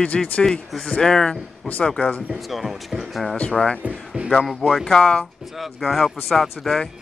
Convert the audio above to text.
PGT, this is Aaron. What's up, cousin? What's going on with you guys? Yeah, that's right. We got my boy Kyle. What's up? He's gonna help us out today.